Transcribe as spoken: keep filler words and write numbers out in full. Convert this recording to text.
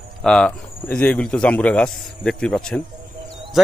এই যে এগুলি তো জাম্বুরা গাছ দেখতেই পাচ্ছেন।